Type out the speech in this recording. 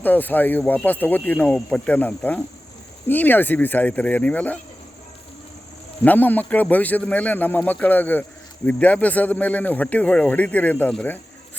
ವಾಪಸ್ ತಗೋತೀವಿ ನಾವು ಪಠ್ಯನ ಅಂತ. ನೀವು ಯಾವ ಸೀಮೆ ಸಾಯ್ತೀರಿ ನೀವೆಲ್ಲ? ನಮ್ಮ ಮಕ್ಕಳ ಭವಿಷ್ಯದ ಮೇಲೆ, ನಮ್ಮ ಮಕ್ಕಳ ವಿದ್ಯಾಭ್ಯಾಸದ ಮೇಲೆ ನೀವು ಹೊಟ್ಟೆ ಹೊಡಿತೀರಿ ಅಂತ ಅಂದರೆ.